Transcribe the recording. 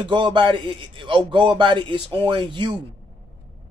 Go about it, it's on you.